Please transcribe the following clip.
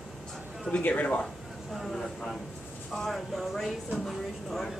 So we can get rid of R. R, the radius of the original.